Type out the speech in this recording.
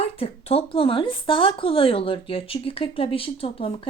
Artık toplamanız daha kolay olur diyor. Çünkü 40 ile 5'in toplamı